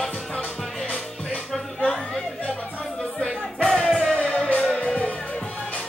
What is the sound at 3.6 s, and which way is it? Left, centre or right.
Music, centre.